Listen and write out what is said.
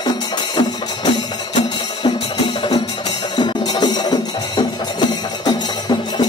(no speech)